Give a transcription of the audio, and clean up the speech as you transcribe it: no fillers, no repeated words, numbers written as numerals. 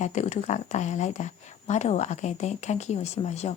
ရာသီဥတုက သာယာလိုက်တာ။ မတော် အကဲတဲ့ ခန့်ခီယိုရှိမရှော့။